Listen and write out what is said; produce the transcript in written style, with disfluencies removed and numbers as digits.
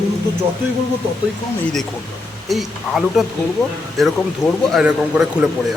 তো যতই বলবো ততই কম। এই দেখুন, এই আলুটা ধরবো, এরকম ধরবো আর এরকম করে খুলে পড়ে যাবে।